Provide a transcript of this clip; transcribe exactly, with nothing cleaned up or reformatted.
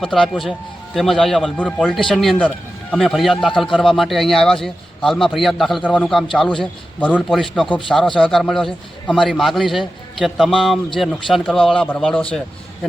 પત્ર આપ્યું છે. તેમજ અહીંયા વલભીપુર પોલીસ સ્ટેશનની અંદર અમે ફરિયાદ દાખલ કરવા માટે અહીંયા આવ્યા છીએ. હાલમાં ફરિયાદ દાખલ કરવાનું કામ ચાલુ છે. ભરૂચ પોલીસનો ખૂબ સારો સહકાર મળ્યો છે. અમારી માગણી છે કે તમામ જે નુકસાન કરવાવાળા ભરવાડો છે.